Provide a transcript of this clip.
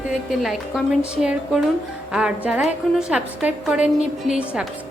দেখতে like, comment, share করুন। আর যারা এখনও সাবস্ক্রাইব করেননি, প্লিজ।